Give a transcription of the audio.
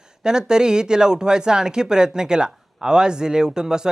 त्यानं तरीही तिला उठवायचा आणखी प्रयत्न केला, आवाज दिले, उठून बसवायचा.